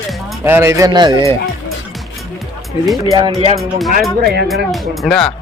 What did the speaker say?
வேற இது என்னது? இது உன் காலத்து பூரா என் கணக்கு போகணும். இந்தா.